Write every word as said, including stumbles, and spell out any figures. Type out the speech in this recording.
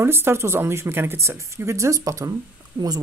Now let's start with the Unleash mechanic itself. You get this button with